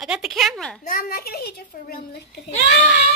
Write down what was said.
I got the camera. No, I'm not gonna hit you for real. I'm not gonna hit you.